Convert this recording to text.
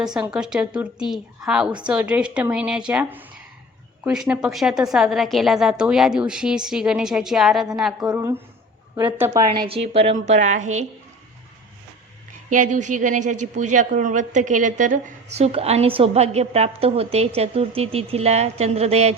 संकष्ट चतुर्थी हा उत्सव ज्येष्ठ महिन्याच्या कृष्ण पक्षातच साजरा केला जातो. या दिवशी श्री गणेशाची आराधना करून व्रत पाळण्याची परंपरा आहे. या दिवशी गणेशाची पूजा करून व्रत केलं तर सुख आणि सौभाग्य प्राप्त होते. चतुर्थी तिथीला चंद्रोदयाची.